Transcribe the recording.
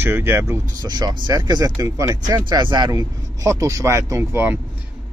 Ugye bluetoothos a szerkezetünk, van egy centrálzárunk, 6-os váltónk van.